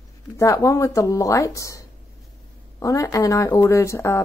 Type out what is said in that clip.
That one with the light on it, and I ordered a